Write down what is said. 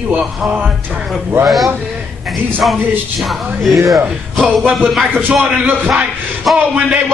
You a hard time. Right. And he's on his job. Yeah. Oh, what would Michael Jordan look like? Oh, when they were